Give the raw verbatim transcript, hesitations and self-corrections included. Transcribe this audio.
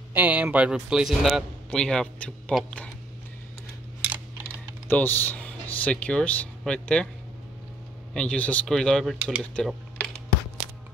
And by replacing that, we have to pop those secures right there and use a screwdriver to lift it up.